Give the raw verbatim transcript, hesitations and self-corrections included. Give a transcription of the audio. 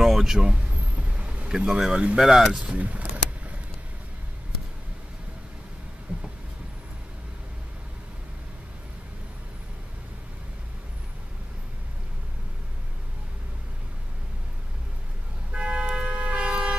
Frocio che doveva liberarsi.